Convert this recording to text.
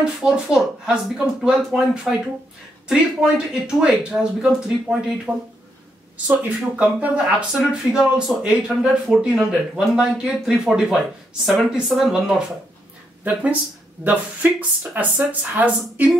44 has become 12.52, 3.28 has become 3.81. So if you compare the absolute figure also, 800, 1400, 198, 345, 77, 105. That means the fixed assets has